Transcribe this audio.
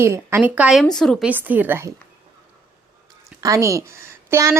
आणि कायमस्वरूपी स्थिर राहील. आणि त्यानंतर.